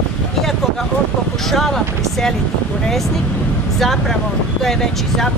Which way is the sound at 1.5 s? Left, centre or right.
Centre.